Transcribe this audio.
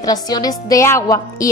Concentraciones de agua y